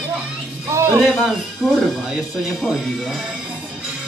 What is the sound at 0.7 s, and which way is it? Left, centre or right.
Speech, right.